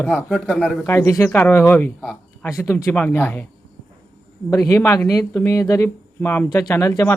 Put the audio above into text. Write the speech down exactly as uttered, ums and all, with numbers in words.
हा, कट करणाऱ्या व्यक्तीवर. कायदेशीर कारवाई व्हावी हा. अशी तुमची मागणी आहे. बरं, ही मागणी तुम्ही जरी म- आमच्या चॅनलच्या.